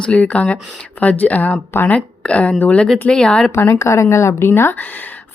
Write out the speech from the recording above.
சொல்லியிருக்காங்க. இந்த உலகத்திலே யார் பணக்காரங்கள் அப்படின்னா